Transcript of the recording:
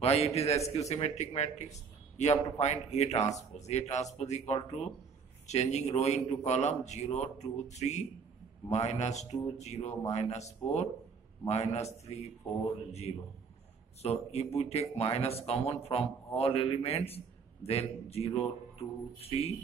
Why it is skew symmetric matrix? You have to find A transpose. A transpose equal to changing row into column 0, 2, 3, minus 2, 0, minus 4, minus 3, 4, 0. So if we take minus common from all elements, then 0, 2, 3.